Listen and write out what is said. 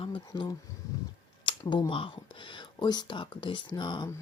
Пергаментну бумагу. Ось так десь на